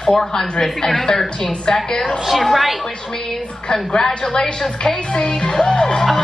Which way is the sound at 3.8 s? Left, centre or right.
Centre.